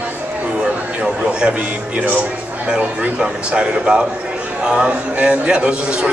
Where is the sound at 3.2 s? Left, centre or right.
Centre.